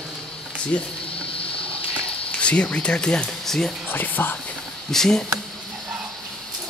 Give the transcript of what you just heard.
See it? See it right there at the end. See it? Holy fuck. You see it?